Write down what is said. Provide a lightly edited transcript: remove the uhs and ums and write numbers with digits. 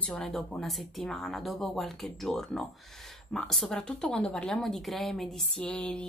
Dopo una settimana, dopo qualche giorno, ma soprattutto quando parliamo di creme, di sieri,